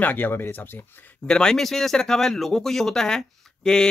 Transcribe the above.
आ गया हुआ मेरे हिसाब से। गर्माई में इस वजह से रखा हुआ है, लोगों को ये होता है कि।